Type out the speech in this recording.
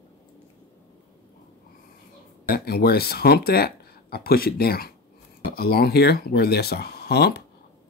And where it's humped at, I push it down. Along here where there's a hump.